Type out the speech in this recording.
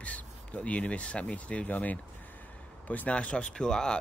It's what the universe sent me to do, do you know what I mean? But it's nice to have people like that.